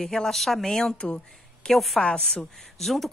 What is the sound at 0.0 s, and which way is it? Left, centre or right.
Speech, centre.